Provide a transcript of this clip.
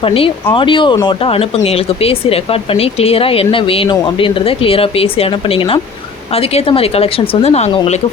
பண்ணி ஆடியோ நோட்டாக அனுப்புங்க. எங்களுக்கு பேசி ரெக்கார்ட் பண்ணி கிளியராக என்ன வேணும் அப்படின்றத கிளியராக பேசி அனுப்புனீங்கன்னா அதுக்கேற்ற மாதிரி கலெக்ஷன்ஸ் வந்து நாங்கள் உங்களுக்கு.